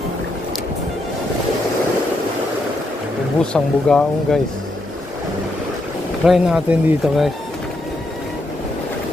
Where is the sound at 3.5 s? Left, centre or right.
Centre.